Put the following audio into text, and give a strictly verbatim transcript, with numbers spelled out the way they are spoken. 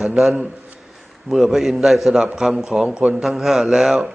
นั้น เมื่อพระอินทร์ได้สดับคำของคนทั้งห้าแล้ว